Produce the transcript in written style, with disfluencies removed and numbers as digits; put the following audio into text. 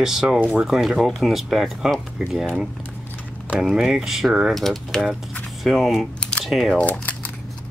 So we're going to open this back up again and make sure that that film tail